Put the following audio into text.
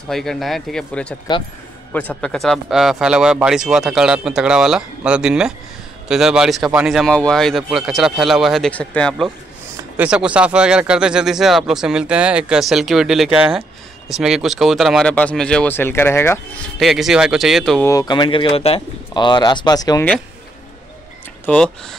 सफाई करना है, ठीक है, पूरे छत का। पूरे छत पर कचरा फैला हुआ है। बारिश हुआ था कल रात में तगड़ा वाला, मतलब दिन में, तो इधर बारिश का पानी जमा हुआ है, इधर पूरा कचरा फैला हुआ है, देख सकते हैं आप लोग। तो इस सबको साफ़ वगैरह करते हैं जल्दी से और आप लोग से मिलते हैं। एक सेल की वीडियो लेके आए हैं, इसमें कि कुछ कबूतर हमारे पास में जो है वो सेल का रहेगा, ठीक है। किसी भाई को चाहिए तो वो कमेंट करके बताएं, और आसपास के होंगे तो।